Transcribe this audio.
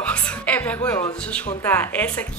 É vergonhosa, deixa eu te contar. Essa aqui